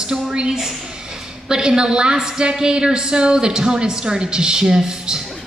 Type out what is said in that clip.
Stories. But in the last decade or so, the tone has started to shift.